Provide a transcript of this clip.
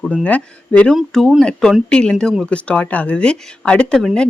கொடுங்க. வெறும் 220லேருந்து உங்களுக்கு ஸ்டார்ட் ஆகுது. அடுத்த வின்னர்.